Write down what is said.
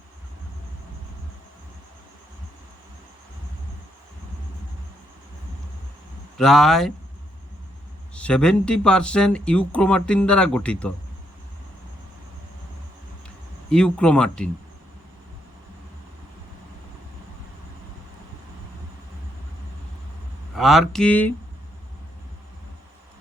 প্রায় 70% ইউক্রোমাটিন দ্বারা গঠিত। ইউক্রোমাটিন। আর কি?